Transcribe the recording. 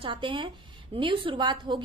चाहते हैं, न्यू शुरुआत होगी।